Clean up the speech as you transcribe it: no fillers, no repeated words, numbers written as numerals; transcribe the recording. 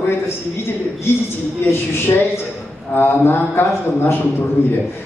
Вы это все видели, видите и ощущаете на каждом нашем турнире.